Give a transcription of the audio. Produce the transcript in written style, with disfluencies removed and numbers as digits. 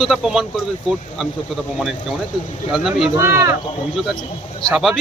সত্যতা প্রমাণ করবে কোর্ট, আমি সত্যতা প্রমাণের কেউ নয়। তো তার নামে এই ধরনের মারাত্মক অভিযোগ আছে, স্বাভাবিক।